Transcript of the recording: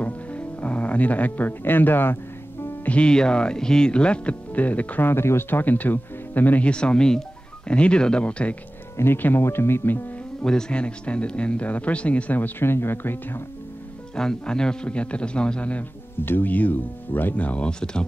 Anita Ekberg. And he left the crowd that he was talking to the minute he saw me, and he did a double take, and he came over to meet me with his hand extended. And the first thing he said was, "Trini, you're a great talent." And I never forget that as long as I live. Do you, right now, off the top